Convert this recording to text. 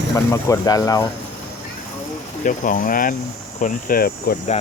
มันมากดดันเรา เจ้าของร้านคนเสิร์ฟกดดัน